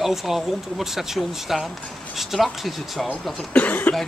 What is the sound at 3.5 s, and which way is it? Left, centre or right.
Cough, left.